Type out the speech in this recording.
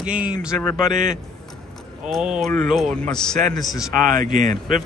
Games, everybody. Oh, Lord, my sadness is high again.